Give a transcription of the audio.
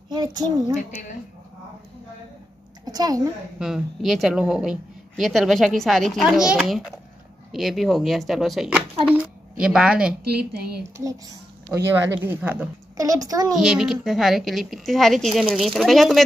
ये अच्छी नहीं है, अच्छा है ना। ये चलो हो गई, ये तलबशा की सारी चीज़ें हो गई हैं, ये भी हो गया, चलो सही है। और ये बाल हैं, क्लिप हैं ये, क्लिप्स। और ये वाले भी दिखा दो, क्लिप्स तो नहीं। ये भी कितने सारे क्लिप, कितनी सारी चीज़ें मिल गई तलबशा तुम्हें।